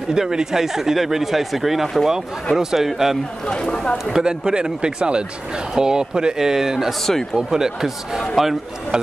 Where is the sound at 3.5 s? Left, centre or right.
Centre.